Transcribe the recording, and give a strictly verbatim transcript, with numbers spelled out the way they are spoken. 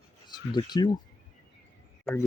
Судаків.